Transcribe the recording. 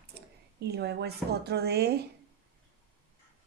Y luego es otro de